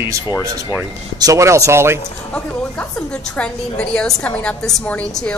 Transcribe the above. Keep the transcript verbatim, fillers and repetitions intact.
For us this morning. So what else, Holly? Okay, well, we've got some good trending videos coming up this morning, too.